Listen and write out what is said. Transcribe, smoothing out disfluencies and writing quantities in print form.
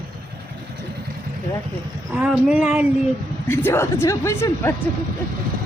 રાખે. હા, મીણાલી. જો જો, પૂછ્યું ને પાછું.